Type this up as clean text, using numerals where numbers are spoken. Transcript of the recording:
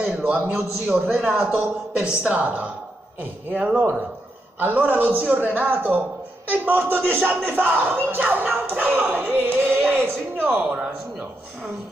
A mio zio Renato per strada. E allora? Allora lo zio Renato è morto 10 anni fa! Cominciau n'autra vota! Signora, signora.